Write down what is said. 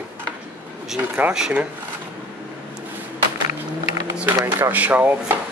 De encaixe, né? Você vai encaixar, óbvio.